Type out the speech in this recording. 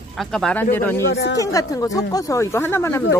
아까 말한 대로 언니 스킨 같은 거 섞어서 이거 하나만 하면.